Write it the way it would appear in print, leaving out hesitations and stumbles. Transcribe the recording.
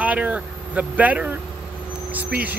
Hotter, the better species.